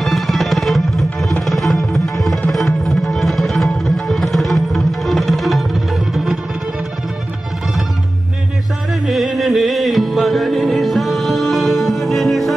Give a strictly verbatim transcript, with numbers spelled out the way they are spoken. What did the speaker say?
Ni ni sa re ni ni ni pa da ni ni sa ni ni sa.